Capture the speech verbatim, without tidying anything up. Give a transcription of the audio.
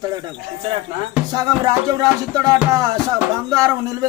ఇస్తాడట. సగం రాజ్యం రాసిస్తాడట, స- బంగారం నిలువ.